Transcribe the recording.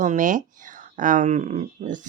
প্রথমে।